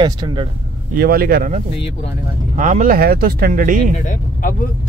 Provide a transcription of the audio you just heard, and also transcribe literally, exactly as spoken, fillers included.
Standard ये वाली कह रहा ना तू? नहीं, ये पुराने वाली। हाँ मतलब है तो स्टैंडर्ड ही। स्टैंडर्ड है। अब।